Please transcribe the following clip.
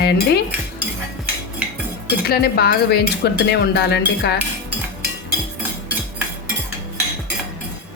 ఇట్లనే బాగా వేయించుకుంటూనే ఉండాలండి.